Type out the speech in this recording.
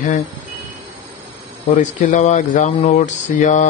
हैं। और इसके अलावा एग्ज़ाम नोट्स या।